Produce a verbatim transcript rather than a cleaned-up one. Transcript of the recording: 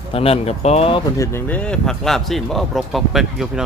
ทางนั้นก็ป้อเพิ่นเฮ็ดหยังเด้ผักลาบซีนบ่ปรกปอกแป๊กอยู่พี่น้อง.